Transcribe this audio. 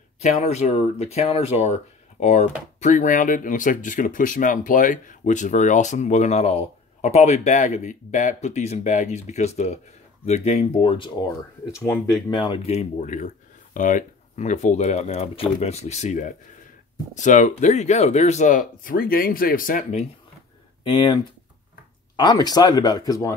The counters are pre-rounded, and looks like you're just going to push them out and play, which is very awesome. Whether or not I'll probably put these in baggies because the game boards are, it's one big mounted game board here. All right, I'm going to fold that out now, but you'll eventually see that. So there you go. There's 3 games they have sent me, and I'm excited about it because when I